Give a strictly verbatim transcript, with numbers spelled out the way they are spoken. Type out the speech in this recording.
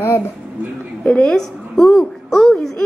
It is? Ooh, ooh, he's